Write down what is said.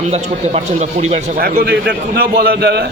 আন্দাজ করতে পারছেন বা পরিবারের সাথে? এখন এটা কোনো বলা যায়।